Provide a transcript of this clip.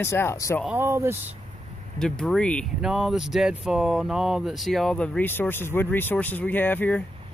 This out. So all this debris and all this deadfall and all the, see all the resources, wood resources we have here.